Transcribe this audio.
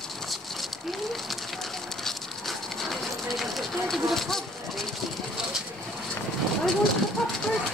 Really? Going to the pub. I go to the pub first.